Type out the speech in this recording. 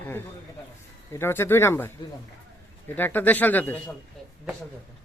এটা হচ্ছে 2 number. 2 number. এটা একটা দেশাল জাতের। দেশাল জাতের।